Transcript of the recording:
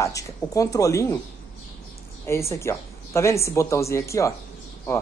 O controlinho é esse aqui, ó. Tá vendo esse botãozinho aqui, ó? Ó.